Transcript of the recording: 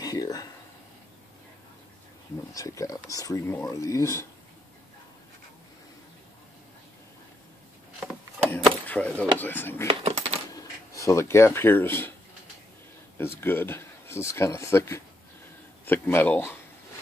Here. I'm going to take out three more of these. And we'll try those, I think. So the gap here is good. This is kind of thick metal.